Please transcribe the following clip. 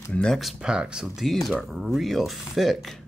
Next pack. So these are real thick.